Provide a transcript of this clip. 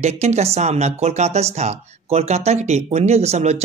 डेक्कन का सामना कोलकाता से था। कोलकाता की टीम 19.